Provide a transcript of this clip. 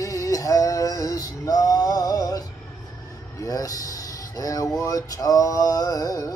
Has not. Yes, there were times.